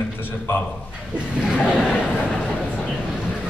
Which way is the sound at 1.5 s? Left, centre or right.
Left.